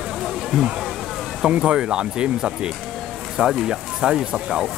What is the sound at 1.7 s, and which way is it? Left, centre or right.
Speech, centre.